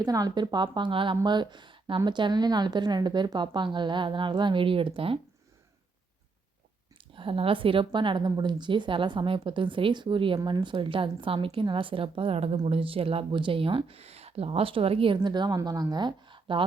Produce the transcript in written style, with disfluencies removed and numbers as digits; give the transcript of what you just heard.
4 பேர் பார்ப்பாங்களா, நம்ம சேனல்லேயே 4 பேர் 2 பேர் பார்ப்பாங்கல்ல, அதனால தான் வீடியோ எடுத்தேன். நல்லா சிறப்பாக நடந்து முடிஞ்சிச்சு. சேலம் சமயபுரத்துக்கும் சரி, சூரியம்மன் சொல்லிட்டு அந்த சாமிக்கும் நல்லா சிறப்பாக நடந்து முடிஞ்சிச்சு. எல்லா பூஜையும் லாஸ்ட் வரைக்கும் இருந்துட்டு தான் வந்தோம் நாங்கள்.